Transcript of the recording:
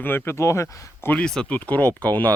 Підлоги. Куліса тут коробка у нас.